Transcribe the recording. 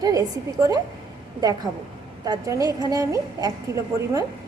Recipe করে দেখাবো। তার জন্য এখানে আমি 1 কিলো পরিমাণ